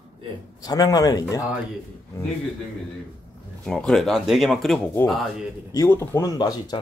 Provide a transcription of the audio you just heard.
예. 삼양라면 있냐? 아, 예. 네 개, 네 개, 네 개. 어, 그래. 난 4개만 끓여보고. 아, 예. 이것도 보는 맛이 있잖아.